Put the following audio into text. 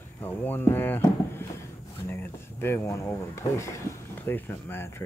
Got one there, and I got this big one over the placement mats.